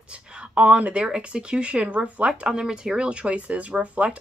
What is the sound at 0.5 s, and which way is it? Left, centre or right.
Speech, right.